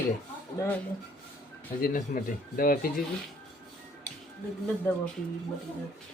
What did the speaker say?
ના ના. હજી નથી મટી? દવા પીધી હતી? નથી દવા પીવી, મટી નથી.